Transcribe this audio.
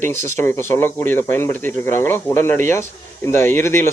System இப்போ சொல்லக்கூடியதை பயன்படுத்திட்டு இருக்கிறாங்களோ உடனடியாக இந்த இறுதியில்.